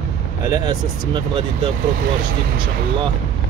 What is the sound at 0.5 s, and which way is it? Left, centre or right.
Speech, centre.